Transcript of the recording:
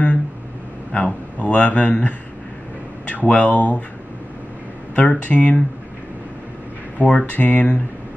Oh, 11, 12, 13, 14,